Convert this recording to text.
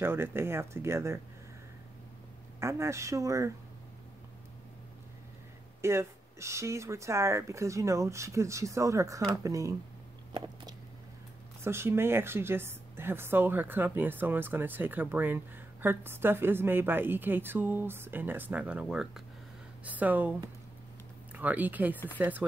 Show that they have together. I'm not sure if she's retired because, you know, she sold her company. So she may actually just have sold her company and someone's going to take her brand. Her stuff is made by EK Tools, and that's not going to work. So, or EK Success.